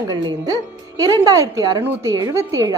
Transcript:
2677.